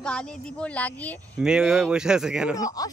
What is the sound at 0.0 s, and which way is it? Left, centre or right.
Speech, centre.